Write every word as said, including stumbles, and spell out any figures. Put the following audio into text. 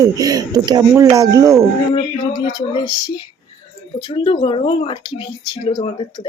তো কেমন লাগলো? আমরা পুজো দিয়ে চলে এসেছি। প্রচন্ড গরম আর কি ভিড় ছিল তোমাদের তো।